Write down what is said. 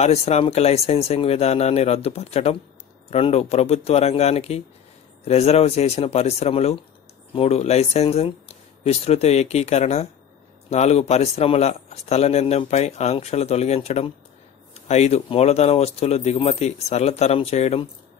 పారిశ్రామిక లైసెన్సింగ్ విధానాన్ని రద్దుపరచడం. 2. ప్రభుత్వ రంగానికి రిజర్వ్ చేసిన పరిశ్రమలు. 3. లైసెన్సింగ్ విస్తృత ఏకీకరణ. 4. పరిశ్రమల స్థల నిర్ణయంపై ఆంక్షలు తొలగించడం. 5. మూలధన వస్తువుల దిగుమతి సరళతరం చేయడం.